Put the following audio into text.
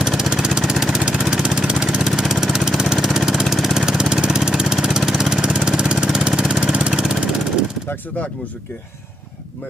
Так що так, мужики. Ми